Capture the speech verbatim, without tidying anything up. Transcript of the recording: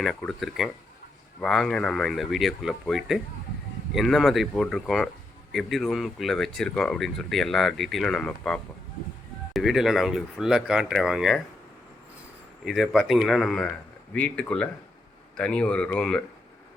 நான் கொடுத்துருக்கேன். வாங்க, நம்ம இந்த வீடியோக்குள்ளே போயிட்டு எந்த மாதிரி போட்டிருக்கோம், எப்படி ரூமுக்குள்ளே வச்சுருக்கோம் அப்படின்னு சொல்லிட்டு எல்லா டீட்டெயிலும் நம்ம பார்ப்போம். இந்த வீடியோவில் நான் உங்களுக்கு ஃபுல்லாக காட்டுறேன், வாங்க. இதை பார்த்தீங்கன்னா நம்ம வீட்டுக்குள்ளே தனி ஒரு ரூமு.